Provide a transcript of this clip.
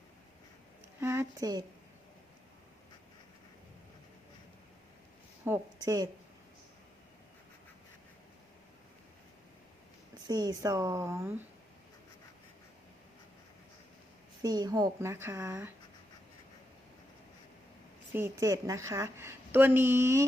57 67 42 46 นะคะ 47 นะคะ ตัวนี้